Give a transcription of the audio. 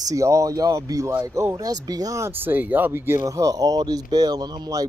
See, all y'all be like, oh, that's Beyoncé. Y'all be giving her all this bail. And I'm like,